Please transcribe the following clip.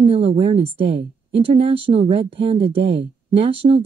Awareness Day, International Red Panda Day, National.